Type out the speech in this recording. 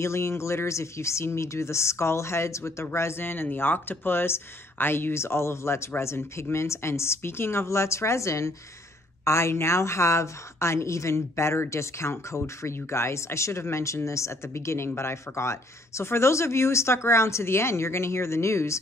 Chameleon glitters. If you've seen me do the skull heads with the resin and the octopus, I use all of Let's Resin pigments. And speaking of Let's Resin, I now have an even better discount code for you guys. I should have mentioned this at the beginning, but I forgot. So for those of you who stuck around to the end, you're going to hear the news.